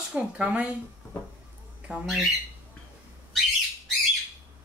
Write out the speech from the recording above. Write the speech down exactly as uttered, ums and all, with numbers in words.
Calma aí. Calma aí.